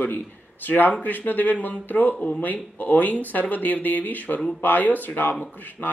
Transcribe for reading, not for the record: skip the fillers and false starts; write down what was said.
করি। শ্রীরামকৃষ্ণদেবের মন্ত্র ঐং সর্বদেবদেবী স্বরূপায় শ্রীরামকৃষ্ণায়।